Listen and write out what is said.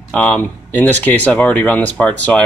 In this case, I've already run this part, so I